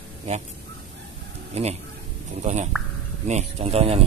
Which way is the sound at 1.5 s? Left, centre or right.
Right.